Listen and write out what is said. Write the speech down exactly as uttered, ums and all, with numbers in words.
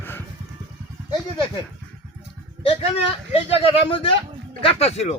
এই যে দেখেন, এখানে এই জায়গাটার মধ্যে গাঁথা ছিল।